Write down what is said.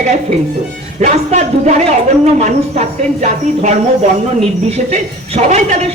ফেলতো। রাস্তার দুধারে অগণ্য মানুষ থাকতেন, জাতি ধর্ম বর্ণ নির্বিশেষে সবাই তাদের।